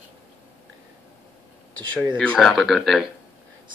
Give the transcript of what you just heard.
To show you the You have a good day.